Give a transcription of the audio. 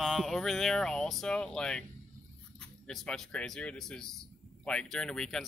Over there also, like, it's much crazier. This is like during the weekends.